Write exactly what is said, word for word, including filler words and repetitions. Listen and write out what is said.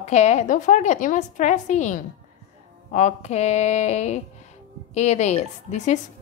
Okay, don't forget you must tracing. Okay, it is. This is.